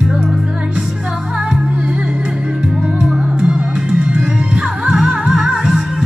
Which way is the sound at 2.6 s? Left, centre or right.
Centre.